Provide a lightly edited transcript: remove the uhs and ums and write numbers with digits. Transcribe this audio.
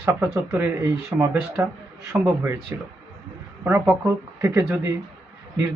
শাপলা চত্বরের এই সমাবেশটা সম্ভব হয়েছিল। ওনার পক্ষ থেকে যদি।